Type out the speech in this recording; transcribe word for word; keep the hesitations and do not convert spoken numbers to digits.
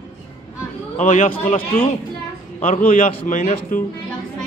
अब x plus two, अर्को x minus two.